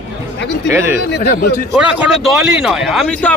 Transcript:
ঠিক আছে। ওরা কোনো দলই নয়। আমি তো।